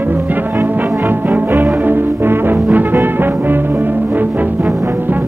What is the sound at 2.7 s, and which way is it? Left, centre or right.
Brass instrument, right.